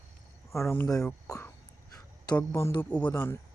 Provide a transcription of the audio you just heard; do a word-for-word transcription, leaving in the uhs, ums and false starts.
আরামদায়ক। ত্বকবান্ধব উপাদান।